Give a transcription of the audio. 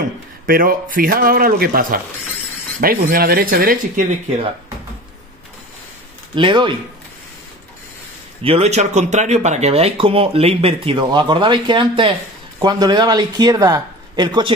Pero fijaos ahora lo que pasa. ¿Veis? Funciona derecha, derecha, izquierda, izquierda. Le doy. Yo lo he hecho al contrario para que veáis cómo le he invertido. ¿Os acordabais que antes, cuando le daba a la izquierda, el coche